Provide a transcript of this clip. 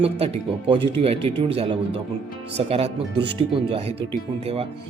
टिकवा, positive attitude ज्याला बोलतो आपण, सकारात्मक दृष्टिकोन जो आहे तो टिकवून ठेवा.